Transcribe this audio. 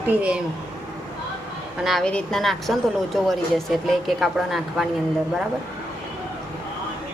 રહે એમ. અને આવી રીતના નાખશો ને તો લોચો વળી જશે, એટલે એક એક આપણે નાખવાની અંદર, બરાબર.